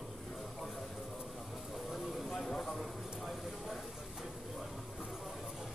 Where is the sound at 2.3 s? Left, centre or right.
Centre.